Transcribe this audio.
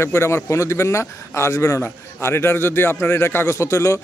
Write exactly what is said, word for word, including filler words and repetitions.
করে আমার ফোনও দিবেন না, আসবেনও না। আর এটার যদি আপনার এটা কাগজপত্র হলো।